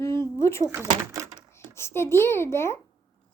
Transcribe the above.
Bu çok güzel. İşte diğeri de.